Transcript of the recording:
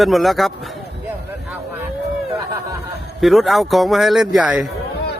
หมดแล้วครับ พี่รุธเอาของมาให้เล่นใหญ่